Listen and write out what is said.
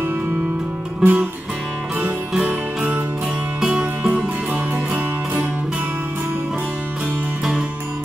(no speech)